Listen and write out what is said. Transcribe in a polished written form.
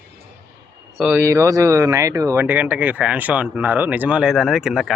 So ఈరోజు night 1 గంటకి fan show అంటున్నారు. నిజమా లేదా అనేది కింద.